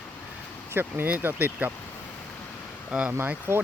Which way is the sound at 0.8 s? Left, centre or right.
Right.